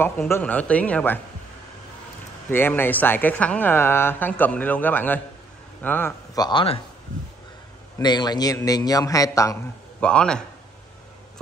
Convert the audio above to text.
Cũng rất là nổi tiếng nha các bạn. Thì em này xài cái thắng cùm này luôn các bạn ơi. Đó, vỏ nè, niền là niền nhôm 2 tầng, vỏ nè.